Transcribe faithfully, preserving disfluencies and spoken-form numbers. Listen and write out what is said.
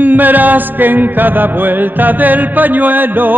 Verás que en cada vuelta del pañuelo.